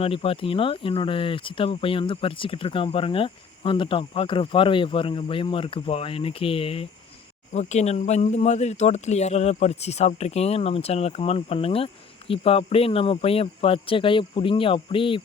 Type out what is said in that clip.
முன்னாடி பார்த்தீங்கன்னா என்னோடய சித்தப்பா பையன் வந்து பறிச்சுக்கிட்டு இருக்கான் பாருங்கள். வந்துட்டான். பார்க்குற பார்வையை பாருங்கள், பயமாக இருக்குப்பா எனக்கே. ஓகே நண்பா, இந்த மாதிரி தோட்டத்தில் யார் யாராவது பறித்து சாப்பிட்ருக்கீங்க நம்ம சேனலை கமெண்ட் பண்ணுங்கள். இப்போ அப்படியே நம்ம பையன் பச்சை காயை பிடுங்கி அப்படியே.